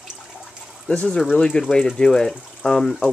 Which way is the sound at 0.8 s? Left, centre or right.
Left.